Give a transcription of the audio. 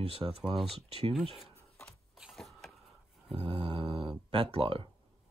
New South Wales at Tumut. Batlow.